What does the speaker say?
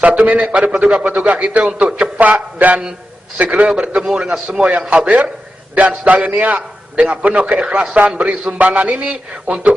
Satu minit pada petugas-petugas kita untuk cepat dan segera bertemu dengan semua yang hadir, dan saudara niat dengan penuh keikhlasan beri sumbangan ini untuk.